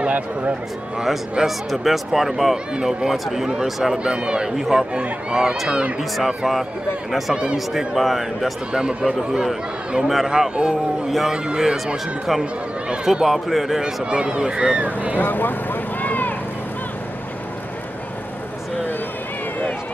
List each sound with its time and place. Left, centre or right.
0.1 s speech: right
0.9 s speech: centre
2.5 s speech: centre
4.0 s speech: centre
4.6 s speech: centre
4.9 s speech: centre
5.9 s speech: centre
8.7 s speech: centre
10.5 s speech: centre
11.1 s speech: centre
11.3 s speech: centre
13.0 s speech: centre
14.9 s speech: right
15.1 s vehicle: left